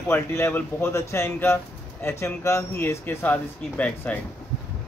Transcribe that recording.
Quality level बहुत अच्छा है इनका, HM का। ये इसके साथ इसकी बैक साइड।